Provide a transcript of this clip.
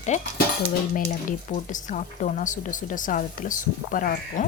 துவையல் மேலே அப்படியே போட்டு சாப்பிட்டோன்னா சுட சுட சாதத்தில் சூப்பராக இருக்கும்.